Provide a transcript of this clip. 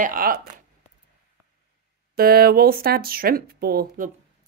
Up the Walstad shrimp ball.